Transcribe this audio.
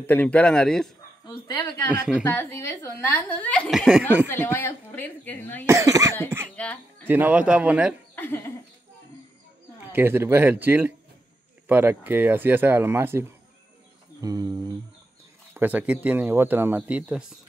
Te limpia la nariz. Usted ve cada rato está así, ve sonándose. No se le vaya a ocurrir, que si no ya se va a chingar. Si no, vos te vas a poner. Que estripes el chile para que así sea al máximo. Pues aquí tiene otras matitas.